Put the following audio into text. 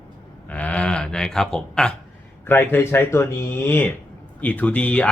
นะครับผมอ่ะใครเคยใช้ตัวนี้ E2D.